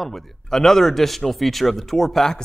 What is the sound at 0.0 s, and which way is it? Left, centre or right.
A man's voice, centre.